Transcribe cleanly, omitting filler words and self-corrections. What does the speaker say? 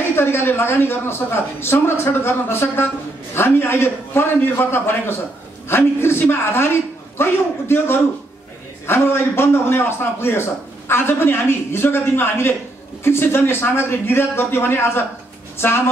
तरिकाले लगानी गर्न सक्दा, संरक्षण गर्न नसक्दा हामी अहिले परनिर्भरता बढेको छ। हामी कृषिमा आधारित कैयौँ उद्योगहरू हाम्रो अहिले बन्द हुने अवस्थामा पुगेको छ। आज पनि हामी हिजोका दिनमा हामीले कृषिजन्य सामग्री निर्यात गर्थ्यौँ भने आज चामल।